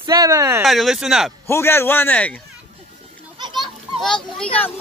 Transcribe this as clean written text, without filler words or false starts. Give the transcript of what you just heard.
7. Listen up. Who got one egg? Well, we got.